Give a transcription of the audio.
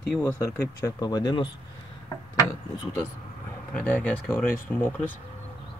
Tyvos, ar kaip čia pavadinus. Tai vat mūsų tas pradegęs kiaurai stūmoklis.